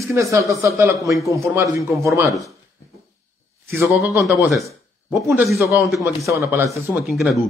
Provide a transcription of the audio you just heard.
Ki na salta, salta la kuma inkonformadus, inkonformadus. Sissoco ka konta bos es? Bo punta Sissoco aonti kuma ki staba na palasiu, suma kin ki na durmi.